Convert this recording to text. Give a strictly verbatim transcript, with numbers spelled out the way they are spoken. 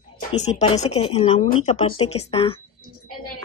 Y sí, parece que en la única parte que está.